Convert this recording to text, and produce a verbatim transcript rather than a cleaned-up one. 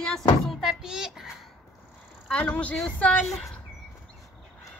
Bien sur son tapis, allongé au sol.